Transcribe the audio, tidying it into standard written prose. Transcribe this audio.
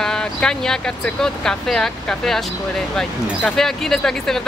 Kainak hartzeko, kafeak, kafe asko ere, bai. Kafeakin ez dakit zer.